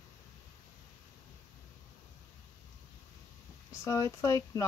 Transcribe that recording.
So it's like